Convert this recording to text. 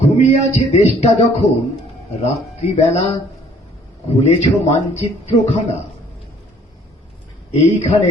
ঘুমিয়ে আছে দেশটা যখন রাত্রিবেলা, খুলেছ মানচিত্রখানা। এইখানে।